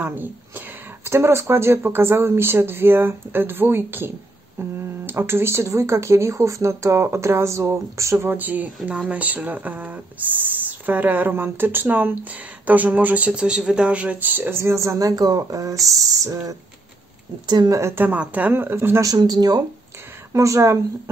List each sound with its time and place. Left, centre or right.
0.0 s speech: right
8.3 s speech: right
15.9 s a sound: right
17.5 s speech: right
17.7 s speech: right
18.0 s speech: centre
19.0 s speech: right
20.3 s speech: right